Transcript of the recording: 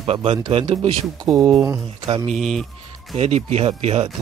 Dapat bantuan tu bersyukur kami ya di pihak-pihak.